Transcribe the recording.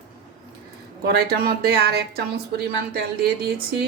কড়াইটার মধ্যে আর 1 চামচ পরিমাণ তেল দিয়ে দিয়েছি।